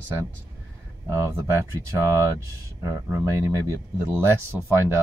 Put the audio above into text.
Of the battery charge remaining, maybe a little less. We'll find out.